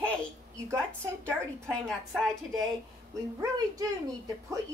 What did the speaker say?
Hey, you got so dirty playing outside today, we really do need to put you